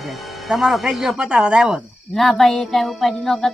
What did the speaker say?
તમારો કઈ ગયો પતાવવા આવ્યો હતો. ના ભાઈ, એ કઈ ઉપાધિ ન કરતો.